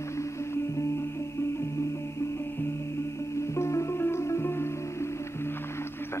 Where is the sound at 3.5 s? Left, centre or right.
Left.